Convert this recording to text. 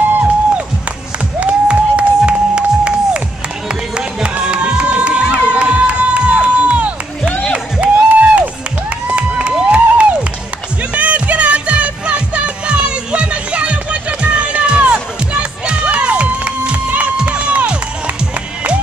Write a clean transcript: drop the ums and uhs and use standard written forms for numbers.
Have a great run, guys. Be sure to stay to your right. Your man, get out there and flex those bodies. Women, show you what you're made of. Let's go. Let's go.